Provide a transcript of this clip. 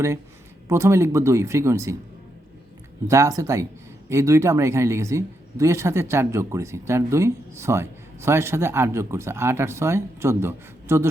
প্রথমে লিখব 2, ফ্রিকোয়েন্সি যা আছে তাই। এই 2টা আমরা এখানে লিখেছি। 2-এর সাথে 4 যোগ করেছি, 4 2 6, 6-এর সাথে 8 যোগ করছে, 8 8 6 14, 14।